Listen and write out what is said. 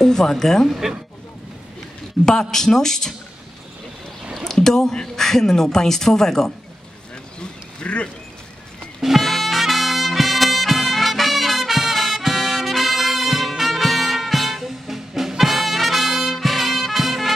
Uwagę, baczność do hymnu państwowego.